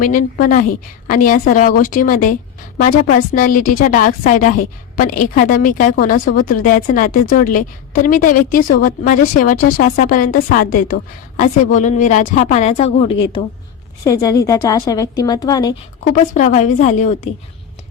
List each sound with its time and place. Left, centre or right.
0.0 s a woman's voice: left; by 15.7 s centre
16.3 s a woman's voice: left